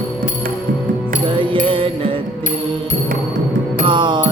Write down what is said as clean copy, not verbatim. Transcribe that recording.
சயனத்தில்.